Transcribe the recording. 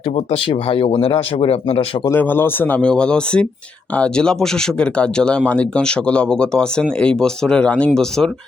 প্রত্যাশী ভাই ও বোনেরা, আশা করি আপনারা সকলে ভালো আছেন, আমিও ভালো আছি। জেলা প্রশাসকের কার্যালয় মানিকগঞ্জ, সকলে অবগত আছেন, এই বছরের রানিং বছর।